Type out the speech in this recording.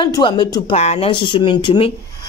Ntu a mɛtu paa, nanso so mentumi.